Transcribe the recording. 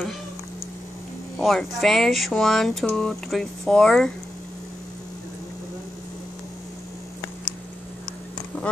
Or fish, 1, 2, 3, 4.